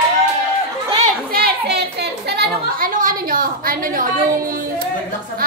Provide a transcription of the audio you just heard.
Sir, ano nyo? Ano nyo? Yung